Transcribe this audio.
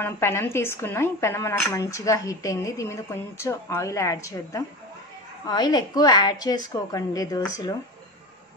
మనం పెనం తీసుకున్నాం. ఈ పెనం నాకు మంచిగా హీట్ అయింది. దీని మీద కొంచెం ఆయిల్ యాడ్ చేద్దాం. ఆయిల్ ఎక్కువ యాడ్ చేసుకోకండి దోశలో.